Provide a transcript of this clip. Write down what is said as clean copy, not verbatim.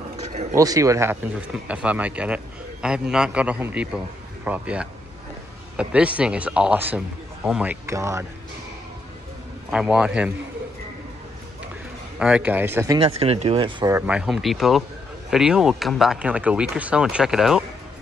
We'll see what happens if I might get it. I have not got a Home Depot prop yet. But this thing is awesome. Oh my god. I want him. Alright guys, I think that's gonna do it for my Home Depot video. We'll come back in like a week or so and check it out.